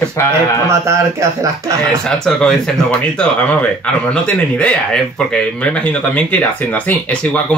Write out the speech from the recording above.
Es para matar que hace las cajas. Exacto, como diciendo bonito, vamos a ver. A lo mejor no tiene ni idea, ¿eh? Porque me imagino también que irá haciendo así. Es igual como.